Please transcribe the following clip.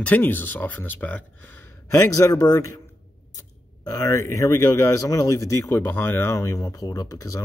Continues us off in this pack. Hank Zetterberg. All right, here we go, guys. I'm going to leave the decoy behind, and I don't even want to pull it up because I